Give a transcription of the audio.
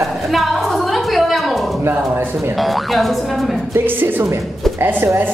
Não, não sou tranquila, né, amor? Não, é ciumenta. Eu sou ciumenta mesmo. Tem que ser ciumento. SOS.